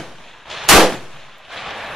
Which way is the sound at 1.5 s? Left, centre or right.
Centre.